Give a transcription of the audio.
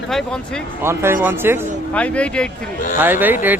516 1516 5883। 58 8।